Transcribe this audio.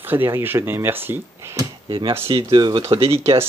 Frédéric Genet, merci. Et merci de votre dédicace.